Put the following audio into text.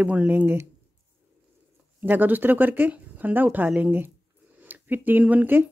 बुन लेंगे, धागा दूसरी तरफ करके फंदा उठा लेंगे, फिर 3 बुन के।